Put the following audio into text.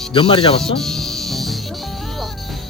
몇 마리 잡았어?